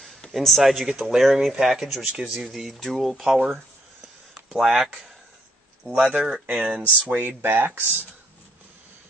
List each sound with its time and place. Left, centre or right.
0.3 s speech: centre
6.1 s speech: centre
7.1 s speech: right